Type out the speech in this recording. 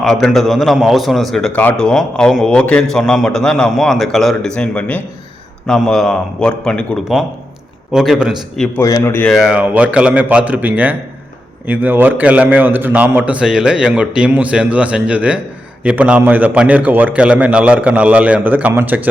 அப்படின்றது வந்து நம்ம ஹவுஸ் ஓனர்ஸ் கிட்ட காட்டுவோம். அவங்க ஓகேன்னு சொன்னால் மட்டும்தான் நாம் அந்த கலர் டிசைன் பண்ணி நம்ம ஒர்க் பண்ணி கொடுப்போம். ஓகே ஃப்ரெண்ட்ஸ், இப்போது என்னுடைய ஒர்க் எல்லாமே பார்த்துருப்பீங்க. இந்த ஒர்க் எல்லாமே வந்துட்டு நான் மட்டும் செய்யலை, எங்கள் டீமும் சேர்ந்து தான் செஞ்சது. இப்போ நாம் இதை பண்ணியிருக்க ஒர்க் எல்லாமே நல்லா இருக்கா நல்லா இல்லையான்றது கமெண்ட் செக்ஷன்.